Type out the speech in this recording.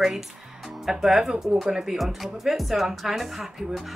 Braids above are all going to be on top of it, so I'm kind of happy with